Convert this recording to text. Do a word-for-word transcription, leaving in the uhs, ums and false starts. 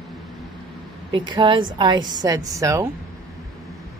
Because I Said So.